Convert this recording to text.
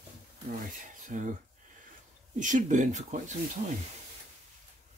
Right, so it should burn for quite some time.